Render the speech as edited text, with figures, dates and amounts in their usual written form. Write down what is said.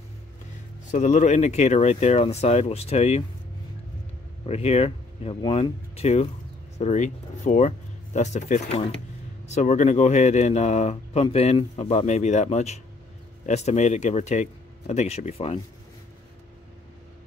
So the little indicator right there on the side will tell you. Right here, you have 1, 2, 3, 4. That's the fifth one. So we're going to go ahead and pump in about maybe that much. Estimate it, give or take. I think it should be fine.